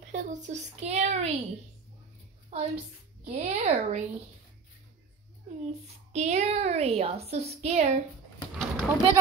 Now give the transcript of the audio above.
It's so scary. I'm scary. I'm scary. I'm so scared.